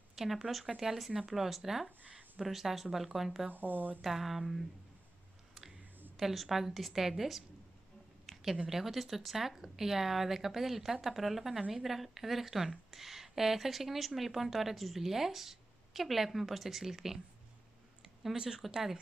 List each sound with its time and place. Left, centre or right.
0.1 s a woman's voice: centre
3.4 s speech: right
4.0 s speech: centre
6.1 s a woman's voice: centre
8.3 s a sound: centre
8.6 s a woman's voice: centre
18.3 s speech: right